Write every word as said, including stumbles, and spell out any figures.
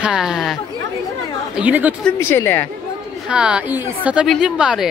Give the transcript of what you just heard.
Ha. Yine götürdün mü şeyle? Ha, iyi, satabildim bari.